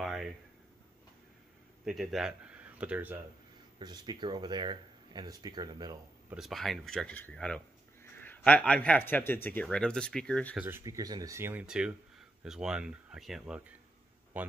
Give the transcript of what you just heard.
Why they did that, but there's a speaker over there and a speaker in the middle, but it's behind the projector screen. I'm half tempted to get rid of the speakers because there's speakers in the ceiling too. There's one, I can't look, one.